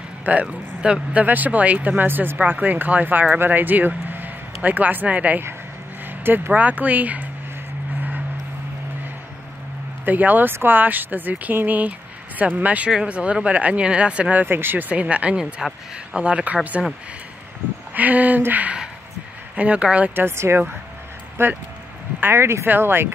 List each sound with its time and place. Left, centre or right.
0.2 s speech: right
6.0 s vehicle: right
6.5 s speech: right
10.0 s speech: right
12.9 s speech: right
14.3 s speech: right
14.9 s speech: right
16.8 s speech: centre
17.9 s speech: right
20.2 s speech: right
22.3 s speech: right
22.7 s speech: right